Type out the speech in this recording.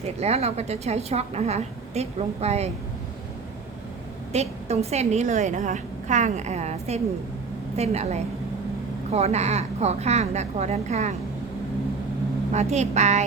เสร็จแล้วเราก็จะใช้ชอล์กนะคะ ติ๊กลงไป ติ๊กตรงเส้นนี้เลยนะคะ ข้างเส้นอะไร คอหน้าคอข้างและคอด้านข้าง มาที่ปลาย